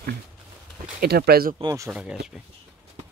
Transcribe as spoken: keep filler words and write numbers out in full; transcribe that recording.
এটার প্রাইসও পনেরোশো টাকা আসবে।